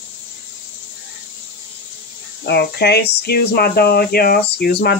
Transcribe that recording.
Okay, excuse my dog, y'all. Excuse my